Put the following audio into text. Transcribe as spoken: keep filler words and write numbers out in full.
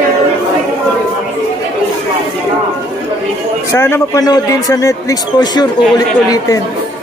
Sana mapanood din sa Netflix for sure, uulit-ulitin.